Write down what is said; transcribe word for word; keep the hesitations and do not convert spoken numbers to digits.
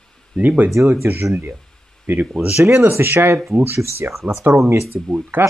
Либо делайте желе. Перекус. Желе насыщает лучше всех. На втором месте будет каша.